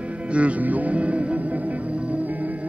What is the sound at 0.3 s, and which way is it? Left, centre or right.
Music, right.